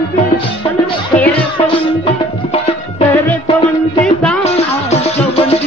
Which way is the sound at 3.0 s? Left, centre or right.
Centre.